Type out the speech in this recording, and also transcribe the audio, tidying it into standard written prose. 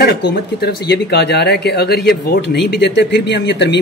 हुकूमत की तरफ से ये भी कहा जा रहा है कि अगर ये वोट नहीं भी देते फिर भी हम ये तरमीम।